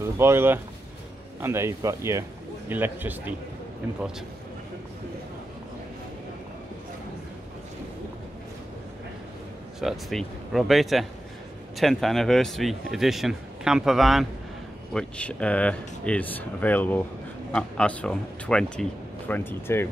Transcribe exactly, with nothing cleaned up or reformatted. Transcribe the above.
The boiler, and there you've got your electricity input. So that's the Robeta tenth anniversary edition camper van, which uh, is available as from twenty twenty-two.